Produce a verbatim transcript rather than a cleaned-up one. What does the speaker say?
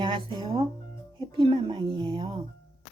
안녕하세요. 해피마망이에요.